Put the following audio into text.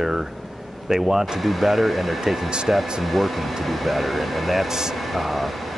They want to do better, and they're taking steps and working to do better, and that's